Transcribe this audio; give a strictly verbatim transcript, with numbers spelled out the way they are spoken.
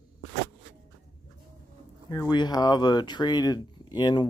Here we have a traded in.